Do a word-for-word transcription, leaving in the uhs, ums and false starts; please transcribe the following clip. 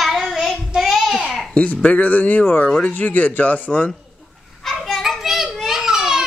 Got a big bear. He's bigger than you are. What did you get, Jocelyn? I got a big bear.